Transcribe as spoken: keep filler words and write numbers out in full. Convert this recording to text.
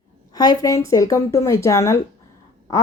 Hi friends, welcome to my channel.